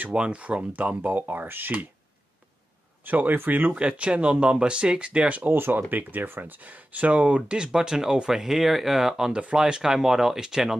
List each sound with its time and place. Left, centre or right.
0.1 s speech: right
3.1 s speech: right
3.7 s speech: right
5.5 s speech: right; by 8.3 s centre
8.3 s speech: centre
9.3 s speech: right; by 10.8 s centre